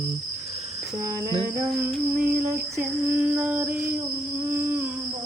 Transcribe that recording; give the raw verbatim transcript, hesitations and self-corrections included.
ചലനം നിലച്ചെന്നറിയും.